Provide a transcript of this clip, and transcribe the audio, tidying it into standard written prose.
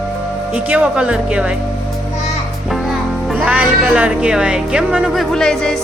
એ કેવો કલર કહેવાય? લાલ કલર કહેવાય. કેમ મનુભાઈ ભૂલાઈ જાય?